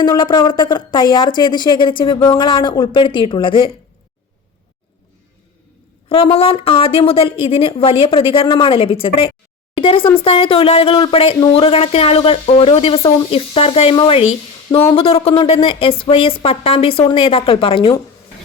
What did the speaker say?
നിന്നുള്ള പ്രവർത്തകർ തയ്യാർ ചെയ്ത് ശേഖരിച്ച വിഭവങ്ങളാണ് ഉൾപ്പെടുത്തിയിട്ടുള്ളത്. റമളാൻ ആദ്യം മുതൽ ഇതിന് വലിയ പ്രതികരണമാണ് ലഭിച്ചത്. ഇതര സംസ്ഥാന തൊഴിലാളികൾ ഉൾപ്പെടെ നൂറുകണക്കിന് ആളുകൾ ഓരോ ദിവസവും ഇഫ്താർ ഖൈമ വഴി നോമ്പ് തുറക്കുന്നുണ്ടെന്ന് SYS Pattambi zone നേതാക്കൾ പറഞ്ഞു.